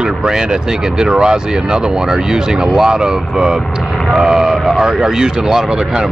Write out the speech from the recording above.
Brand, I think, and Vittorazi, another one, are using a lot of are used in a lot of other kind of